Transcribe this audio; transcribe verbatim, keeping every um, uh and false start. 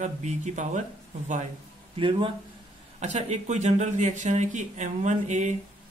B की power Y. Clear हुआ? अच्छा, एक कोई जनरल रिएक्शन है कि M one A.